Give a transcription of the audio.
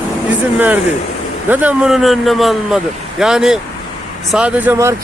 İzin verdi? Neden bunun önlemi alınmadı? Yani sadece market